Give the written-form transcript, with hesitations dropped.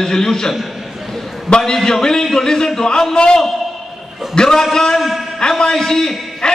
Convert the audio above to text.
Resolution. But if you're willing to listen to UMNO, Gerakan, MIC,